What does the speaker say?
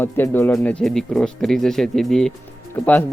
$72ને જેદી cross કરી જશે તેદી કપાસ.